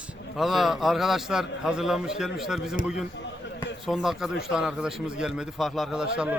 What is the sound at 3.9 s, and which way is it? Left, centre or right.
A man's voice, centre.